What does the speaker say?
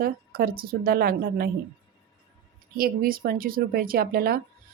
खर्चसुद्धा लागणार नाही. एक 20-25 रुपयाची आपल्याला.